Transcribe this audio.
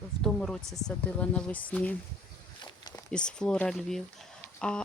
В тому році садила навесні із Флора Львів. А